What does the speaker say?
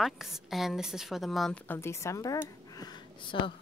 And this is for the month of December. So.